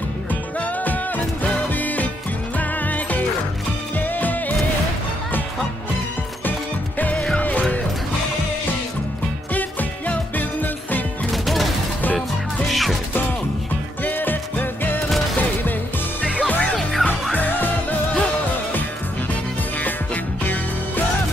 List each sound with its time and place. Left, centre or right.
0.3 s music: left
7.0 s music: left
9.5 s music: left
11.4 s music: centre
12.0 s music: left
12.6 s music: centre
14.0 s music: left
16.3 s music: left